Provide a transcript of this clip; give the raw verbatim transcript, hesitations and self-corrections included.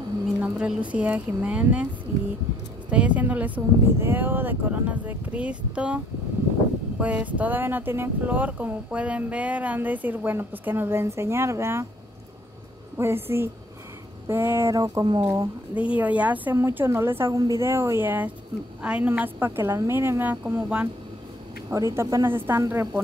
Mi nombre es Lucía Jiménez y estoy haciéndoles un video de Coronas de Cristo. Pues todavía no tienen flor, como pueden ver. Han de decir, bueno, pues que nos va a enseñar, ¿verdad? Pues sí, pero como dije yo, ya hace mucho no les hago un video y ya hay nomás para que las miren, ¿verdad? Cómo van. Ahorita apenas están reponiendo.